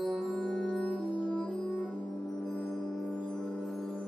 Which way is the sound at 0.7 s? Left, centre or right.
Centre.